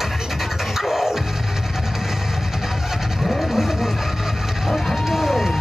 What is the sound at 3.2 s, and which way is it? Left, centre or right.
Vehicle, centre.